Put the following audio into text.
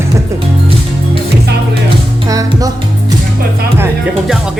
มี sound เลยเหรอ อ่ะเนาะ เปิด sound เลย เดี๋ยวผมจะออก